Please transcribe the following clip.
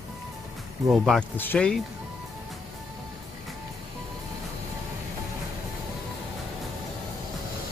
Roll back the shade.